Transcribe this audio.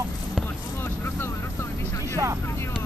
Pomož, roztahuj, Míša, Míša.